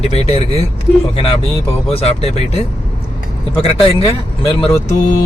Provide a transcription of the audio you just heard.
போயிட்டே இருக்குது. ஓகே, நான் அப்படியே போக போக சாப்பிட்டே போயிட்டு இப்போ கரெக்டாக எங்கே மேல்மருவத்தூர்.